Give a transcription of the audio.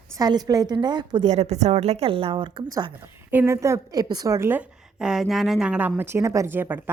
സാലീസ് പ്ലേറ്റിന്റെ പുതിയൊരു എപ്പിസോഡിലേക്ക് എല്ലാവർക്കും സ്വാഗതം. ഇന്നത്തെ എപ്പിസോഡിൽ ഞാൻ ഞങ്ങളുടെ അമ്മച്ചീനെ പരിചയപ്പെടുത്താം.